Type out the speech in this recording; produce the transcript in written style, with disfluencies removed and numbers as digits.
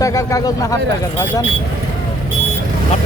টাকার কাগজ না হাফ টাকার ভাইজান?